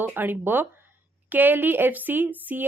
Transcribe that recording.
आणि ब, KLE FC.